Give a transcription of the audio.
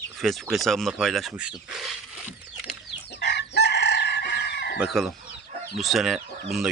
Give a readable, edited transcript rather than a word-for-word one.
Facebook hesabımda paylaşmıştım. Bakalım bu sene bunu da.